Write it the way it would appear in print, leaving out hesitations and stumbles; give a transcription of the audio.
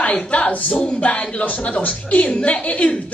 Tajta, zoom bang, loss inne är ute.